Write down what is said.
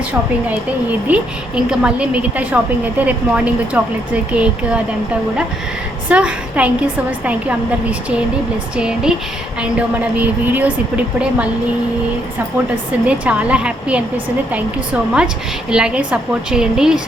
Shopping అయితే ఇది. ఇంకా మళ్ళీ మిగతా షాపింగ్ అయితే రేపు morning chocolates, cake అదంతా కూడా. So thank you so much, thank you. అందరు విష్ చేయండి, బ్లెస్ చేయండి. అండ్ మన వీడియోస్ ఇప్పుడిప్పుడే మళ్ళీ సపోర్ట్ వస్తుంది, చాలా హ్యాపీ అనిపిస్తుంది. Thank you so much. ఇలాగే సపోర్ట్ చేయండి.